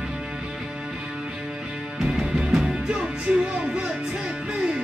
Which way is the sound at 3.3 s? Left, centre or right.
Right.